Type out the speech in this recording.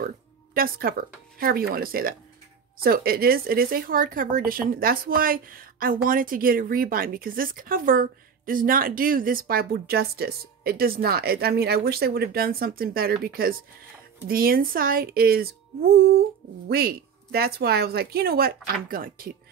Dust cover, however you want to say that. So it is a hardcover edition. That's why I wanted to get a rebind, because this cover does not do this Bible justice. It does not. I mean, I wish they would have done something better, because the inside is woo-wee. That's why I was like, you know what? I'm going to.